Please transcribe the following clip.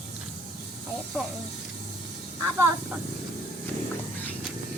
Ayo, po. Apa?